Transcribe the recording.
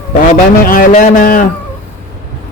ต่อไปไม่ไอแล้วนะ